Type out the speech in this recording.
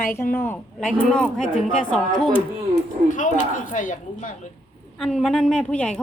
ลฟ์ข้างนอกไลฟ์ข้างนอกให้ถึงแค่2 ทุ่ม เขานี่คือใครอยากรู้มากเลย อันวันนั้นแม่ผู้ใหญ่เขา